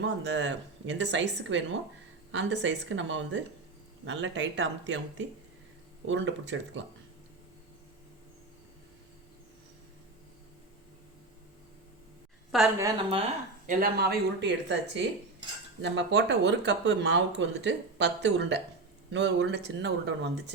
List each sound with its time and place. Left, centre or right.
0.0 s speech: right
12.5 s a woman's voice: centre
12.8 s a woman's voice: right
13.7 s speech: right